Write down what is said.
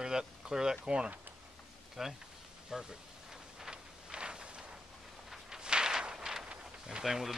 Clear that corner. Okay, perfect. Same thing with the